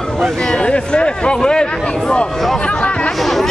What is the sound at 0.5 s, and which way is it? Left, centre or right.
Speech, left.